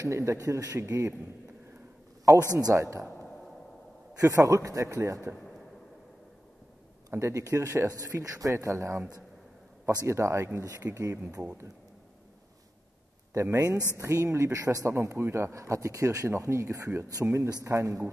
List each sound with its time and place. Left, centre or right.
0.0 s speech: right
0.7 s speech: right
2.7 s speech: right
4.2 s speech: right
7.1 s speech: right
10.0 s speech: right
13.3 s speech: right
14.9 s speech: right